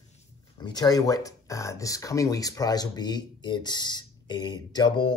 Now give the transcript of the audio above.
Let me tell you what this coming week's prize will be. It's a double